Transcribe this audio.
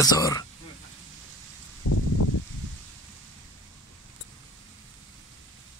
Sor.